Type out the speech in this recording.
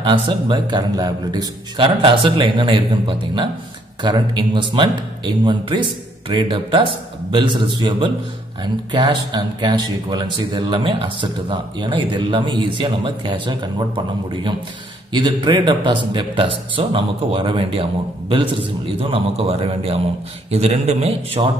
Asset by current liabilities. Current அசெட்ல என்னென்ன இருக்குன்னு பார்த்தீங்கன்னா current investment, inventories, trade debtors, bills receivable and cash and cash equivalents. இது எல்லாமே asset தான். ஏன்னா இது எல்லாமே ஈஸியாக நம்ம கேஷாக கன்வெர்ட் பண்ண முடியும். இது trade debtors, so நமக்கு வர வேண்டிய amount. Bills receivable இதுவும் நமக்கு வர வேண்டிய அமௌண்ட். இது ரெண்டுமே ஷார்ட்.